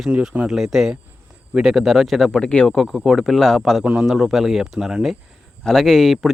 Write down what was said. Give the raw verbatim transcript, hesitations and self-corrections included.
చూసుకున్నట్లయితే వీటి యొక్క ధర వచ్చేటప్పటికి ఒక్కొక్క కోడిపిల్ల పదకొండు వందల రూపాయలకి చెప్తున్నారండి. అలాగే ఇప్పుడు.